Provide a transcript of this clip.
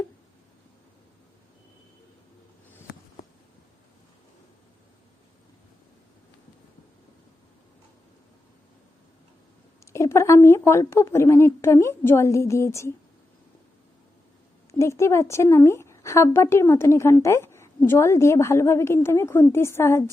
এরপর আমি অল্প পরিমাণে একটু আমি জল দিয়ে দিয়েছি। দেখতে পাচ্ছেন আমি হাফ বাটির মতন এখানটায় জল দিয়ে ভালোভাবে কিন্তু আমি খুন্তির সাহায্যে।